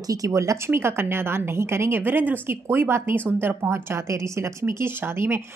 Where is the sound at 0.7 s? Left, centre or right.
Right.